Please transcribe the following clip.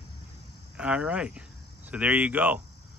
All right, so there you go.